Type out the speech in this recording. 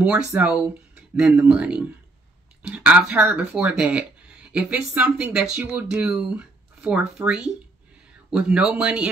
More so than the money. I've heard before that if it's something that you will do for free with no money